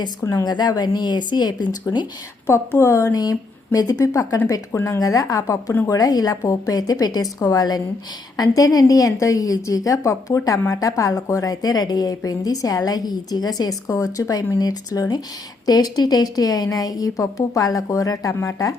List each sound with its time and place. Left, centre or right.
0.2 s a woman's voice: left
0.4 s speech: left
2.5 s a woman's voice: left
3.2 s a woman's voice: left